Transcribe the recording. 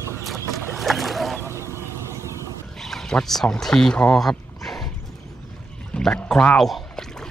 วัด2ทีพอครับ แบ็คกราว